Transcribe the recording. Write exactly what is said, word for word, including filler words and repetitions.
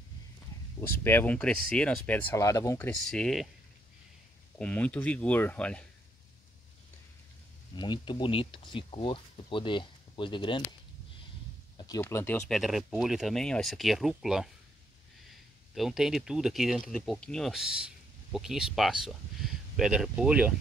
Os pés vão crescer, né? Os pés de salada vão crescer com muito vigor, olha. Muito bonito que ficou depois de, depois de grande. Aqui eu plantei uns pés de repolho também, ó. Esse aqui é rúcula, ó. Então tem de tudo aqui dentro de pouquinho, pouquinho espaço, ó. Pé de repolho, ó.